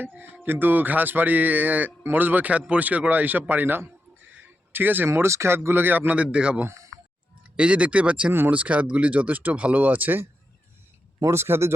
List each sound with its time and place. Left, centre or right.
0.0 s speech: right
4.3 s a sound: right
5.0 s speech: right
5.5 s speech: right
6.1 s speech: centre
6.7 s a sound: right
7.5 s speech: centre
8.3 s speech: right
8.5 s speech: right
11.2 s speech: right